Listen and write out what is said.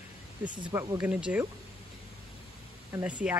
This is what we're going to do. Unless he